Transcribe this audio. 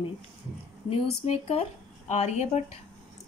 News maker Aryabhata.